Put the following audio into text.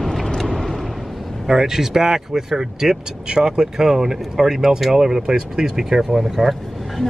All right, she's back with her dipped chocolate cone, already melting all over the place. Please be careful in the car.